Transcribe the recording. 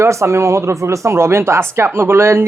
আমি মোহাম্মদ রফিকুল ইসলাম রবিন। তো আজকে আপনাগুলো।